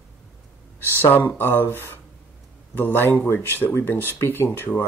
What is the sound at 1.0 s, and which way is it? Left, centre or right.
Speech, left.